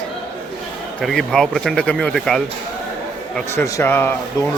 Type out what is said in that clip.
कारण की भाव प्रचंड कमी होते काल, अक्षरशः 2.